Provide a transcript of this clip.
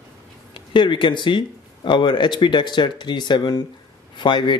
Here we can see our HP DeskJet 3758